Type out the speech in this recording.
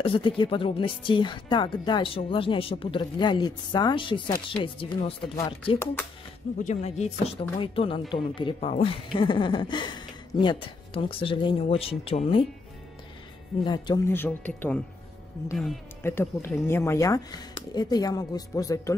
За такие подробности. Так, дальше увлажняющая пудра для лица 66,92 артикул. Ну, будем надеяться, что мой тон Антону перепал. Нет, тон, к сожалению, очень темный. Да, темный желтый тон. Да, эта пудра не моя. Это я могу использовать только.